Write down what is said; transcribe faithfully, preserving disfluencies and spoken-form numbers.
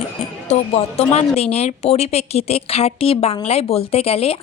তো বর্তমান দিনের পরিপ্রেক্ষিতে খাঁটি বাংলায় বলতে গেলে।